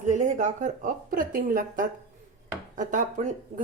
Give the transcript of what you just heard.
हे गाखर अप्रतिम लागतात. आता आपण.